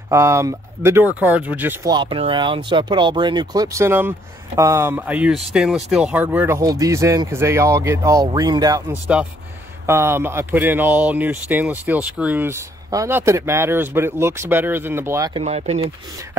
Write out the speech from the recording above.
The door cards were just flopping around, so I put all brand new clips in them. I used stainless steel hardware to hold these in because they all get all reamed out and stuff. I put in all new stainless steel screws. Not that it matters, but it looks better than the black in my opinion.